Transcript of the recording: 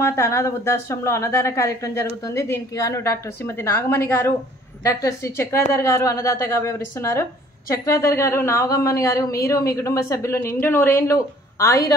మాత అనాథ వృద్ధాశ్రమంలో అన్నదాన కార్యక్రమం జరుగుతుంది. దీనికి గాను డాక్టర్ శ్రీమతి నాగమణి గారు, డాక్టర్ శ్రీ చక్రధర్ గారు అన్నదాతగా వ్యవహరిస్తున్నారు. చక్రధర్ గారు, నాగమణి గారు, మీరు మీ కుటుంబ సభ్యులు నిండు నూరేండ్లు ఆయుర.